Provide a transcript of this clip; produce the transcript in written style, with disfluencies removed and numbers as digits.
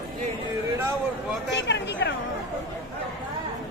சீக்கிரம் சீக்கிரம்.